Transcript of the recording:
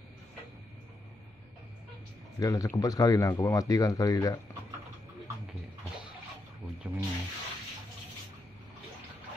Dia langsung kebat sekali nah, kebat matikan sekali dia. Oke, pas ujung ini.